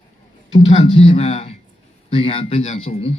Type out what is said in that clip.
ทุกท่านที่มาในงานเป็นอย่างสูง